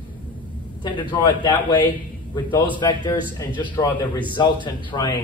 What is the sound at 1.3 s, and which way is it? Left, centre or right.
Speech, centre.